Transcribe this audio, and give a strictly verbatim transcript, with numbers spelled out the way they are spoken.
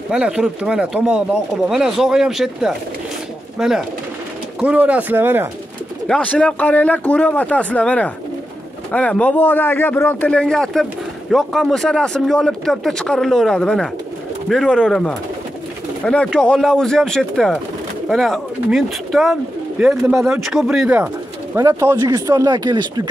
Mana turibdi, mana tomog'ida oqi bor. Mana zog'i ham shu yerda. Mana ko'raverasizlar, mana. Yaxshilab qaranglar, ko'rib atasizlar mana. Mana mabodo agar bironta lenga atib yoqqan bo'lsa, rasmga olib bitta chiqarilaveradi mana. Berib yuboraman. Mana ukaxonlar o'zi ham shu yerda. Mana men tutdan, nimadan Uchko'prikdan. Mana Tojikistondan kelishibdi.